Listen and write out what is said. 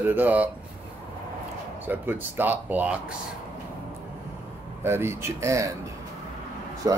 It up. So I put stop blocks at each end. So I